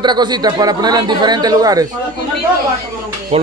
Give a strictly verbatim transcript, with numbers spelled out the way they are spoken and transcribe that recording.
Otra cosita para ponerla en diferentes lugares. Para poner dos, camarón.